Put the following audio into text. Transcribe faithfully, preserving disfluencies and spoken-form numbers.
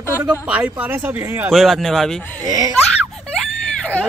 तो देखो पाइप आ रहा है, सब यहीं आता है। कोई बात नहीं भाभी।